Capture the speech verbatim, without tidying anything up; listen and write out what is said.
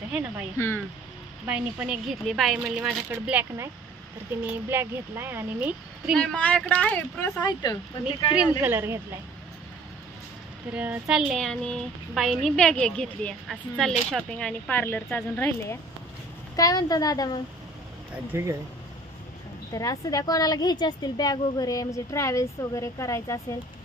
है ना बाई? बाईनी पण एक घेतली. बाई म्हणली माझ्याकडे ब्लॅक नाही, तर तिने ब्लॅक घेतलाय आणि मी क्रीम नाही, माझ्याकडे आहे, प्रस आहे तर, पण ते काय मी क्रीम झालंय? कलर घेतलाय. तर चाललंय आणि बाईनी बॅग एक घेतली आहे. असं चाललंय शॉपिंग आणि पार्लरचं अजून राहिलंय. काय म्हणतो दादा मग? ठीक आहे. तर असू द्या, कोणाला घ्यायचे असतील बॅग वगैरे, म्हणजे ट्रॅव्हल्स वगैरे करायचं असेल.